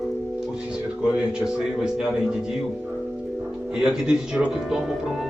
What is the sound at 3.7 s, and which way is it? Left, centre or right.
A man's voice, centre.